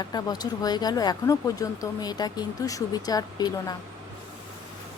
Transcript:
একটা বছর হয়ে গেল, এখনও পর্যন্ত মেয়েটা কিন্তু সুবিচার পেল না।